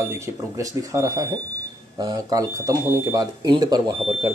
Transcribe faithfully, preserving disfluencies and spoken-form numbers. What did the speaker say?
देखिए प्रोग्रेस दिखा रहा है। कॉल ख़त्म होने के बाद एंड पर वहाँ पर कर।